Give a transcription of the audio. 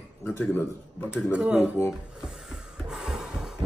I'll take another spoonful.